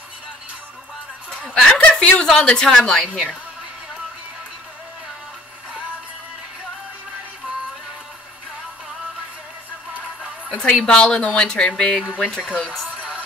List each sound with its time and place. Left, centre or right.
1.4 s snicker: centre
1.8 s chuckle: left
2.2 s speech: centre
10.6 s speech: centre
12.9 s music: right